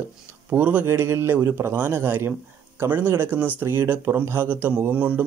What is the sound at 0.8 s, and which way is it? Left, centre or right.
Speech, right.